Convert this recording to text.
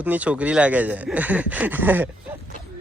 ની છોકરી લાગે છે.